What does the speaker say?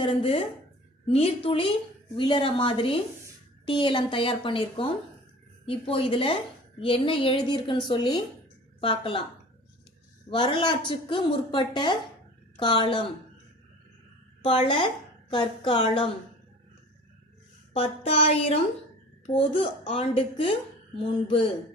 இருந்து நீர்த்துளி விழற மாதிரி டிஎல்எம் தயார் பண்ணியிருக்கோம். இப்போ இதில் என்ன எழுதியிருக்குன்னு சொல்லி பார்க்கலாம். வரலாற்றுக்கு முற்பட்ட காலம், பல கற்காலம், 10,000 பொது ஆண்டுக்கு முன்பு.